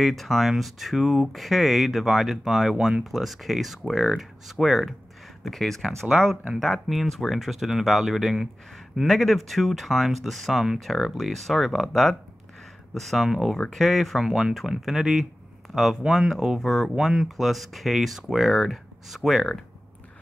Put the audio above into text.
Times 2k divided by 1 plus k squared squared. The k's cancel out, and that means we're interested in evaluating negative 2 times the sum, terribly sorry about that, the sum over k from 1 to infinity of 1 over 1 plus k squared squared.